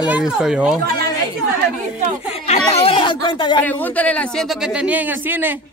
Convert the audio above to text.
Le he visto yo. Pregúntale el asiento que tenía en el cine.